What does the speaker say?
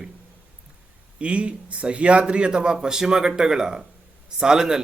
ಈ ಸಹ್ಯಾದ್ರಿ ಅಥವಾ ಪಶ್ಚಿಮ ಘಟ್ಟಗಳ ಸಾಲಿನಲ್ಲಿ.